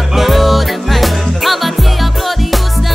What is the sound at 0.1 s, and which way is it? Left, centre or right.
Music, centre.